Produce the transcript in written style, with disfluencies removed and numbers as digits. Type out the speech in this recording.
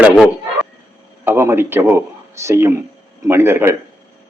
அவமதிக்கவோ செய்யும் மனிதர்கள்.